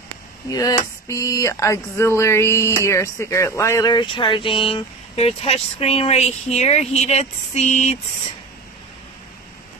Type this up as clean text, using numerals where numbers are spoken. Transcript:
USB, auxiliary, your cigarette lighter charging, your touchscreen right here, heated seats.